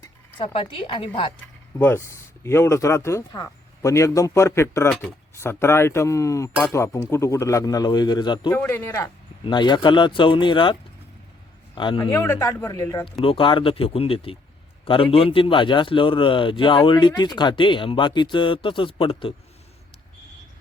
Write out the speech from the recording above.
चपाती आणि भात. बस एवढंच राहतं. हा. पण एकदम परफेक्ट राहतो. 17 आयटम पाहतो आपण कुठं कुठं लग्नाला वगैरे जातो. एवढे नाही राहत. ना एकाला चव नाही राहत. आणि आणि एवढं ताट भरलेलं राहतं. लोक अर्ध फेकून देते, कारण दोन तीन भाज्या असल्यावर जी आवडली तीच खाते आणि बाकीचं तसंच पडतं.